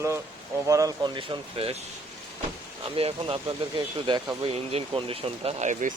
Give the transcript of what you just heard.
Overall condition fresh. আমি এখন আপনাদেরকে একটু দেখাবো ইঞ্জিন কন্ডিশনটা। হাইব্রিড।